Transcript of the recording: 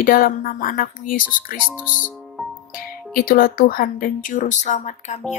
Di dalam nama Anak-Mu Yesus Kristus. Itulah Tuhan dan Juru Selamat kami.